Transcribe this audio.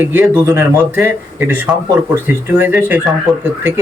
গিয়ে দুজনের মধ্যে একটি সম্পর্ক সৃষ্টি হয়েছে। সেই সম্পর্ক থেকে।